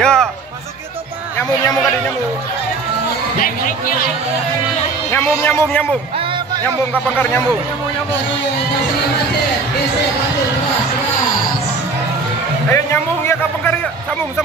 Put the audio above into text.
Ya. Nyambung, nyambung kadi nyambung. Nyambung, nyambung, nyambung. Nyambung ka pengker nyambung. Ayo nyambung ya ka pengker ya. Sambung, sambung.